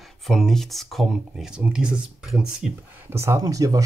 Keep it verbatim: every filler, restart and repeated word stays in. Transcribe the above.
Von nichts kommt nichts. Und dieses Prinzip, das haben hier wahrscheinlich